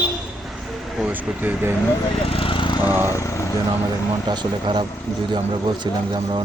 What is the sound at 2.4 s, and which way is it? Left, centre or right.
Lawn mower, left.